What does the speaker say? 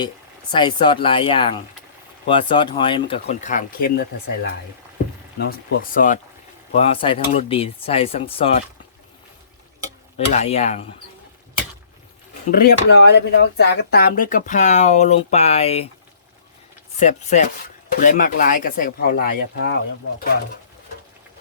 ใส่ซอสหลายอย่าง เพราะว่าซอสหอยมันก็ค่อนข้างเค็มนะถ้าใส่หลาย เนาะพวกซอสพอเราใส่ทั้งรสดีใส่ทั้งซอส หลายๆอย่าง เรียบร้อยแล้วพี่น้องจ๋าก็ตามด้วยกะเพราลงไป แซ่บๆผู้ใดมักหลายก็ใส่กะเพราหลายอย่าพาวอย่าบอกก่อน